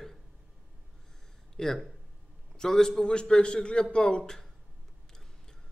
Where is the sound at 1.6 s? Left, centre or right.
Centre.